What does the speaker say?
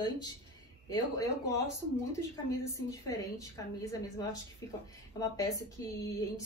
Eu gosto muito de camisa assim diferente, camisa mesmo, eu acho que fica, é uma peça que é.